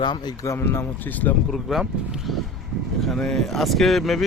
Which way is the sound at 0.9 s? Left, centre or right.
Left.